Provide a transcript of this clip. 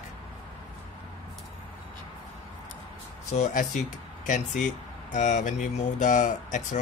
So as you can see, when we move the